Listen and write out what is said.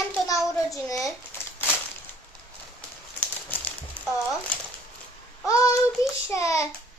To na urodziny. O. O, lubi się.